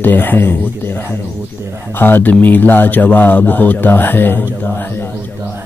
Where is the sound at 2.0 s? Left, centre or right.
Left.